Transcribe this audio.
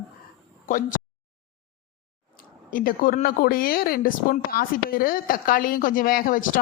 கொஞ்சம் இந்த குருணை கூடயே 2 ஸ்பூன் பாசிப்பயிறு, தக்காளியும் கொஞ்சம் வேக வச்சிட்டோம்.